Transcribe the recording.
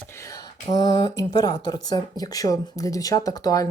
Імператор — це якщо для дівчат актуально.